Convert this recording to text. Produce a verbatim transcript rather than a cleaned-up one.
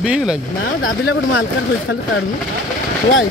ହେଇଗଲା କି? ନା, ଦାବିଲା ଗୋଟେ, ମୁଁ ହାଲକା ଥୋଇଛି, ଖାଲି କାଢୁନୁ। ଥୁଆ।